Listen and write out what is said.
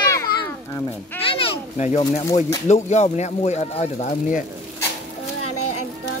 អាមែន ណែ យកម្នាក់មួយ លូកយកម្នាក់មួយ អត់ឲ្យដដើមគ្នា។ អានេះអញ។